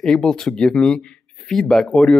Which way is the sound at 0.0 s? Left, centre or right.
Centre.